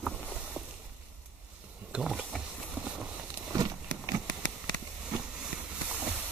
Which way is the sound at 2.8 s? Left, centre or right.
Right.